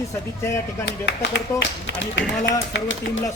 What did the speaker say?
सदिच्छा या ठिकाणी व्यक्त करतो आणि तुम्हाला सर्व टीमला.